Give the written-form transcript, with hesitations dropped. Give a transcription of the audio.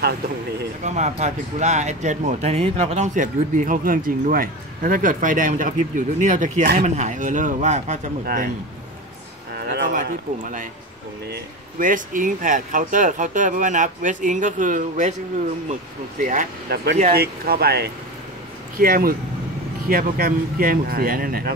ตรงนี้ แล้วก็มา particular adjust mode ทีนี้เราก็ต้องเสียบ USB เข้าเครื่องจริงด้วย แล้วถ้าเกิดไฟแดงมันจะกระพริบอยู่ด้วยนี่เราจะเคลียร์ให้มันหาย error ว่าผ้าจะหมึกเต็ม แล้วก็มาที่ปุ่มอะไร ตรงนี้ Waste ink pad counter counter แปลว่านับ waste ink ก็คือ waste ก็คือหมึกหมึกเสีย double click เข้าไป เคลียร์หมึกเคลียร์โปรแกรมเคลียร์หมึกเสียนั่นแหละ แล้ว